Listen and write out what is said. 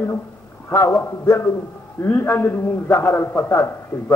Ɗum haa waktu belɗo ɗum, wi annabi mum: "Zaharal fasad fil